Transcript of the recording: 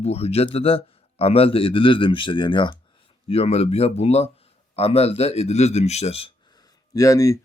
Bu hüccetle de amel de edilir demişler yani ha. Yu'melu biha, bununla amel de edilir demişler. Yani.